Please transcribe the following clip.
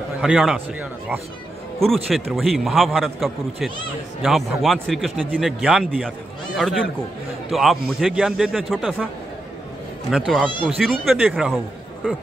हरियाणा से। वाह, कुरुक्षेत्र, वही महाभारत का कुरुक्षेत्र जहाँ भगवान श्री कृष्ण जी ने ज्ञान दिया था अर्जुन को। तो आप मुझे ज्ञान दे दें छोटा सा, मैं तो आपको उसी रूप में देख रहा हूँ।